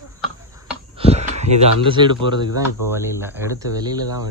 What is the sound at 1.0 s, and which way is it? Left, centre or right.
Speech, centre.